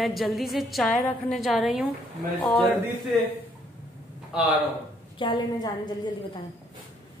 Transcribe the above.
मैं जल्दी से चाय रखने जा रही हूँ। मैं और जल्दी से आ रहा हूँ। क्या लेने जाना, जल्दी जल्दी बताएं।